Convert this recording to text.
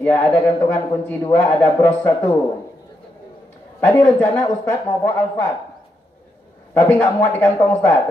Ya, ada gantungan kunci 2, ada bros 1. Tadi rencana Ustadz mau bawa Alphard, tapi nggak muat di kantong Ustadz.